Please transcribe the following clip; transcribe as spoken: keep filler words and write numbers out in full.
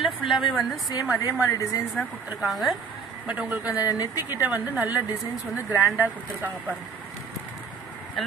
ஃபுல்லாகவே வந்து சேம் அதே மாதிரி டிசைன்ஸ் தான் கொடுத்துருக்காங்க. பட் உங்களுக்கு அந்த நெத்தி கிட்ட வந்து நல்ல டிசைன்ஸ் வந்து கிராண்டாக கொடுத்துருக்காங்க பாருங்க.